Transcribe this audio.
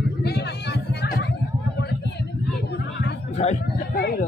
ใช่